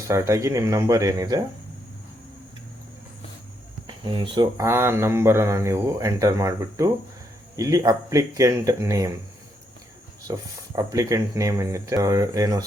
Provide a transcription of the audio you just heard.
Start ಆಗಿ ನಿಮ್ಮ number ಏನಿದೆ, ಸೊ ಆ ನಂಬರನ್ನು ನೀವು ಎಂಟರ್ ಮಾಡಿಬಿಟ್ಟು ಇಲ್ಲಿ applicant name, so applicant name ಏನಿದೆ ಏನು.